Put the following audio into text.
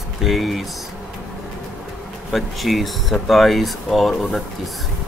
23, 25, 27 और 29।